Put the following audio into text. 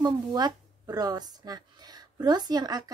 Membuat bros. Nah, bros yang akan